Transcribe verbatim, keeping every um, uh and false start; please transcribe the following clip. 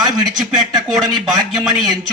విడిచిపెట్టకూడని భాగ్యమని ఎంచు.